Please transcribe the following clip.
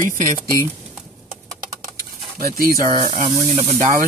$3.50. But these are ringing up